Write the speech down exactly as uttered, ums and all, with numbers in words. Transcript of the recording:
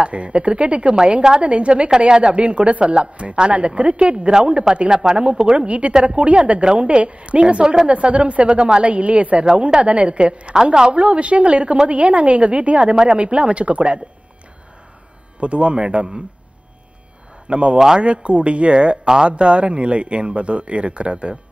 இந்த கிரிக்கெட்டுக்கு மயங்காத நெஞ்சமே கிடையாது அப்படின்னு கூட சொல்லலாம். ஆனா அந்த கிரிக்கெட் கிரவுண்ட் பாத்தீங்கன்னா பணமும் புகழும் ஈட்டி தரக்கூடிய அந்த கிரவுண்டே நீங்க சொல்ற அந்த சதுரம் செவ்வகமால இல்லையே சார், ரவுண்டா தானே இருக்கு. அங்க அவ்வளவு விஷயங்கள் இருக்கும்போது ஏன் நாங்க எங்க வீட்டையும் அதே மாதிரி அமைப்புல அமைச்சுக்க கூடாது? பொதுவா மேடம், நம்ம வாழக்கூடிய ஆதார நிலை என்பது இருக்கிறது.